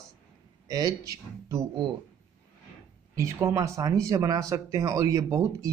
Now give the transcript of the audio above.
H2O। इसको हम आसानी से बना सकते हैं और ये बहुत।